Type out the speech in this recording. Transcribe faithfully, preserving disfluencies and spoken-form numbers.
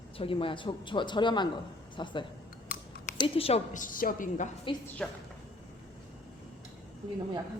저기 뭐야, 저, 저, 저렴한 거 샀어요. Fit Shop shop인가? Fit Shop. 불이 너무 약한.